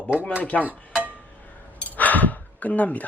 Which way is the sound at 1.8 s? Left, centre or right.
Left.